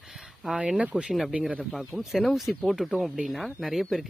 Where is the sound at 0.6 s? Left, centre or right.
Right.